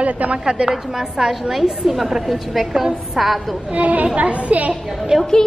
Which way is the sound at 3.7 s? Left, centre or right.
Right.